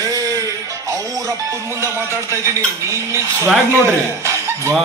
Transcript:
ಅವ್ರಪ್ಪನ ಮುಂದೆ ಮಾತಾಡ್ತಾ ಇದೀನಿ, ನೀನ್ ಸ್ವಾಗ್ ನೋಡ್ರಿ. ವಾ.